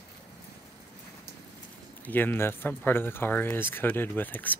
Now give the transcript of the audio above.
Again, the front part of the car is coated with